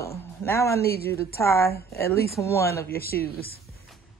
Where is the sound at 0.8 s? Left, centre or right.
Left.